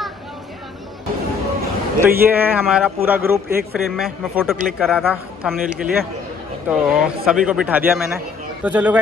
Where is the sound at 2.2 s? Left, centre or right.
Centre.